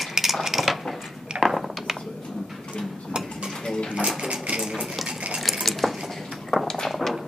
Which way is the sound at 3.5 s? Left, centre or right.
Centre.